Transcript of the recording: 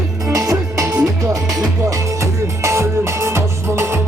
Yıka, yıka, çevir, çevir, Asmalı.